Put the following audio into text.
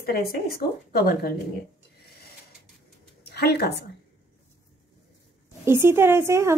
तरह से इसको कवर कर लेंगे हल्का सा। इसी तरह से हम।